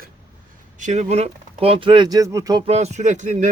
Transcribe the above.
Şimdi bunu kontrol edeceğiz. Bu toprağı sürekli nem.